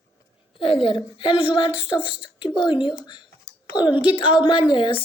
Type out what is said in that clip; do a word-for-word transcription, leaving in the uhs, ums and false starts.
Yenerim. Hem Juventus'ta fıstık gibi oynuyor. Oğlum git Almanya'ya.